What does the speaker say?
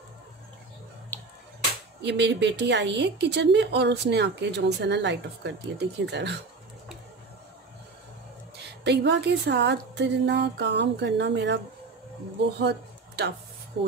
ये मेरी बेटी आई है किचन में और उसने आके जो है ना लाइट ऑफ कर दिया। देखिए ज़रा, तैयबा के साथ ना काम करना मेरा बहुत टफ हो।